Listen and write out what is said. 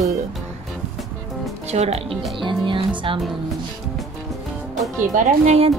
Corak juga yang sama. Okey, barangan yang